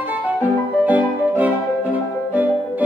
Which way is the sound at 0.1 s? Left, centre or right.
Right.